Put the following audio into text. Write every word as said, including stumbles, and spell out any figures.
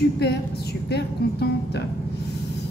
Super, super contente.